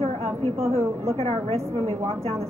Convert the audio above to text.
Of people who look at our wrists when we walk down the